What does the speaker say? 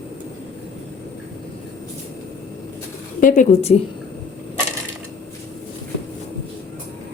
পেঁপে কুচি।